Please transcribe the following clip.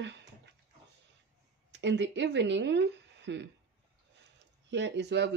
In the evening, here is where we